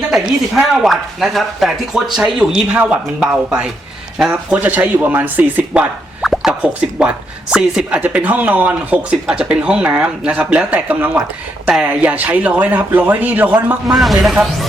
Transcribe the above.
ตั้งแต่ 25 วัตต์นะครับ แต่ที่โค้ชใช้อยู่ 25 วัตต์มันเบาไปนะครับ โค้ชจะใช้อยู่ประมาณ 40 วัตต์กับ 60 วัตต์ 40 อาจจะเป็นห้องนอน 60 อาจจะเป็นห้องน้ำนะครับ แล้วแต่กำลังวัตต์ แต่อย่าใช้100นะครับ100นี่ร้อนมากๆเลยนะครับ